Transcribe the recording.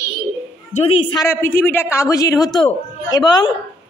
যদি সারা পৃথিবীটা কাগজের হতো এবং।